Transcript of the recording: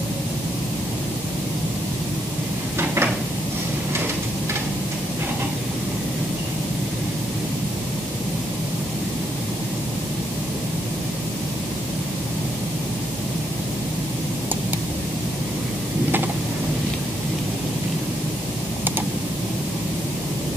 (no speech)